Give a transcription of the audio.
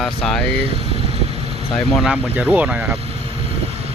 สายหม้อน้ำเหมือนจะรั่วหน่อยนะครับ